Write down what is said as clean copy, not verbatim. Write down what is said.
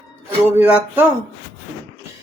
রবিবার তো।